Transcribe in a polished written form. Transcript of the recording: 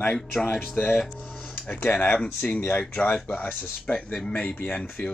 Outdrives there. Again, I haven't seen the outdrive, but I suspect they may be Enfield.